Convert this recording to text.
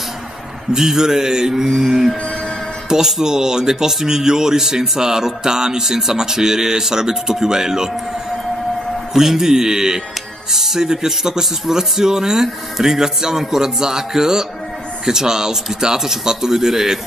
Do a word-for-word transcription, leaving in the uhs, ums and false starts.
Vivere in un posto, in dei posti migliori, senza rottami, senza macerie, sarebbe tutto più bello. Quindi, se vi è piaciuta questa esplorazione, ringraziamo ancora Zach che ci ha ospitato, ci ha fatto vedere.